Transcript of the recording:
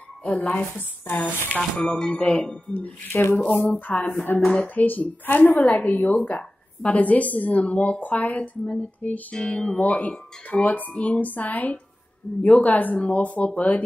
A lifestyle start from them. They have own time and meditation, kind of like yoga, but this is a more quiet meditation, more towards inside. Yoga is more for body.